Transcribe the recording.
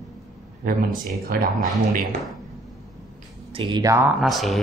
Rồi mình sẽ khởi động lại nguồn điện. Thì khi đó nó sẽ